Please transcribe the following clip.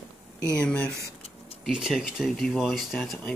EMF detector device that I